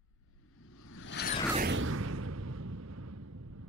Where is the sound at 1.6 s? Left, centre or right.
Right.